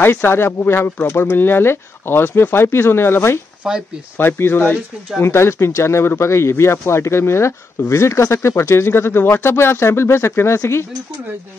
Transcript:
Size सारे आपको यहाँ पे प्रॉपर मिलने वाले और इसमें 5 पीस होने वाला भाई, 5 पीस, 5 पीस होना 3995 रुपए का ये भी आपको आर्टिकल मिलेगा। तो विजिट कर सकते हैं, परचेजिंग कर सकते हैं। व्हाट्सएप पे आप सैंपल भेज सकते हैं ना, ऐसे कि बिल्कुल भेज देंगे।